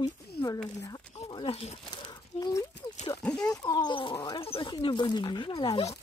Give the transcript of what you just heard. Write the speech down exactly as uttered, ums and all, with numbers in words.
Oui, oh là là, oh là là. Oui, toi. Oh, elle a passé une bonne nuit, là là.